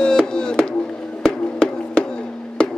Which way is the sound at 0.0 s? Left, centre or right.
Centre.